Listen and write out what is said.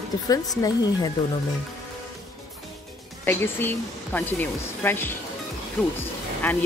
Difference नहीं है दोनों में। Legacy continues, fresh fruits and.